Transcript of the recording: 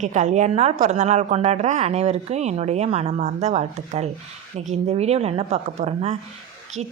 கல்யாண நாள், பிறந்த நாள் கொண்டாடுற அனைவருக்கும் என்னுடைய மனமார்ந்த வாழ்த்துக்கள். இன்றைக்கி இந்த வீடியோவில் என்ன பார்க்க போகிறோன்னா,